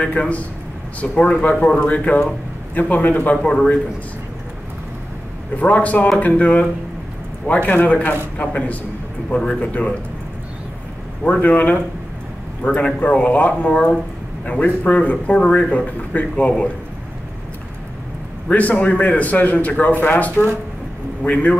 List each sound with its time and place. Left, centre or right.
0.0 s a man's voice: left
5.6 s a man's voice: left
9.3 s speech: centre
9.6 s a man's voice: left
11.2 s a man's voice: left
18.5 s a man's voice: left